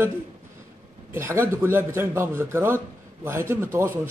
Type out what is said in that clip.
الحاجات دي كلها بتعمل بها مذكرات، وهيتم التواصل.